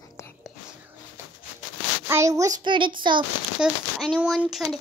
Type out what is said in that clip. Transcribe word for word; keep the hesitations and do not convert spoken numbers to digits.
I whispered it so if anyone could.